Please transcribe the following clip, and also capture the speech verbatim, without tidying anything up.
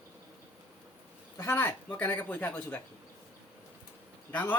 দেখা নাই মই কেনেকৈ পৰীক্ষা কৰিছোঁ গাখীৰ? ডাঙৰ।